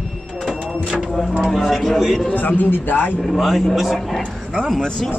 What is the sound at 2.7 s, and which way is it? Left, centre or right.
Speech, left.